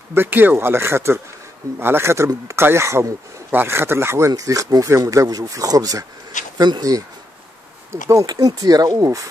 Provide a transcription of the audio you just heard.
بكاو على خاطر بقايعهم وعلى خاطر الحوانت اللي يخدموا فيهم ويلوجوا في الخبزة، فهمتني؟ Donc انت رؤوف.